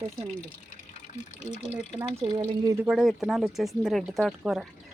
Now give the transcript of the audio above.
పెట్టేసానండి. వీటిని విత్తనాలు చేయాలి. ఇంక ఇది కూడా విత్తనాలు వచ్చేసింది రెడ్ తోటకూర.